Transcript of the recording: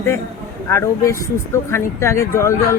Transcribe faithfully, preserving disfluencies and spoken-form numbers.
আরও বেশ সুস্থ, খানিকটা আগে জল জল।